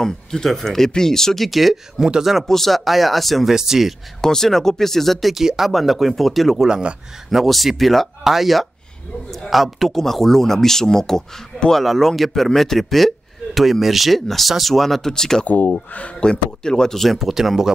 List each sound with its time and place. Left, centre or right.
0.0 s speech: centre
4.2 s speech: centre
6.7 s speech: right
7.2 s speech: centre
15.4 s speech: left
16.3 s speech: centre
17.3 s speech: centre